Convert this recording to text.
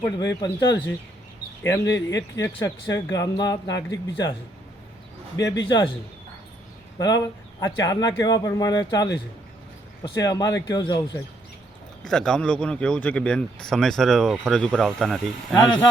પોપટભાઈ પંચાલ છે, એમને એક એક શખ્સ ગામના નાગરિક બીજા છે, બે બીજા છે, બરાબર. આ ચારના કહેવા પ્રમાણે ચાલે છે. પછી અમારે ક્યાં જવું સાહેબ? એટલે ગામ લોકોનું કહેવું છે કે બેન સમયસર ફરજ ઉપર આવતા નથી. ના.